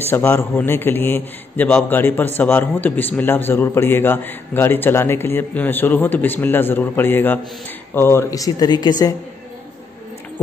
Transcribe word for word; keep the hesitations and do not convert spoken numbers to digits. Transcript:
सवार होने के लिए जब आप गाड़ी पर सवार हों तो बिस्मिल्लाह आप ज़रूर पढ़िएगा। गाड़ी चलाने के लिए शुरू हो तो बिस्मिल्लाह ज़रूर पढ़िएगा। और इसी तरीके से।